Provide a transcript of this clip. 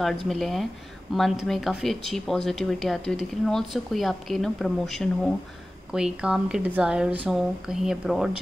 Cards मिले हैं। Month में काफ़ी अच्छी पॉजिटिविटी आती हुई दिख रही है। ऑल्सो कोई आपके ना प्रमोशन हो, कोई काम के डिज़ायर्स हो, कहीं अब्रॉड।